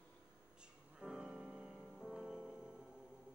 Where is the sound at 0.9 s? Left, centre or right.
Centre.